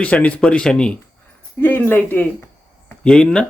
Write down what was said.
परेशानीच परेशानी. येईन लाईट येईन. येईन ना.